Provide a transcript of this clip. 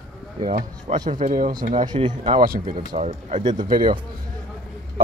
You know, just watching videos and actually not watching videos, sorry. I did the video.